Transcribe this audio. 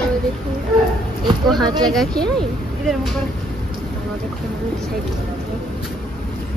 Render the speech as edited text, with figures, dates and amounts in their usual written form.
देखो, एक को हाथ लगा के आई। इधर मुँह।